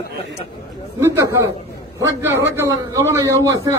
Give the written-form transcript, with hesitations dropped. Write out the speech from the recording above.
Midda kale, ragga laga qabanaya waa isaga.